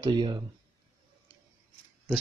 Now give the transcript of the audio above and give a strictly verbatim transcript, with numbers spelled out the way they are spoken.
The, um, the